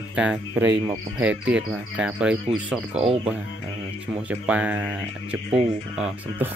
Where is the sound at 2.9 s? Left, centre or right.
Right.